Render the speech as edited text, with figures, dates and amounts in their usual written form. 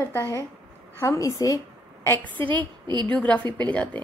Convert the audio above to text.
करता है, हम इसे x ray radiography पे ले जाते हैं।